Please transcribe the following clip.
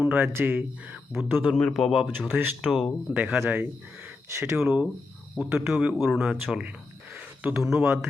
রাজ্যে বৌদ্ধ ধর্মের প্রভাব যথেষ্ট দেখা যায়? সেটি হলো, উত্তরটি হবে অরুণাচল। তো ধন্যবাদ।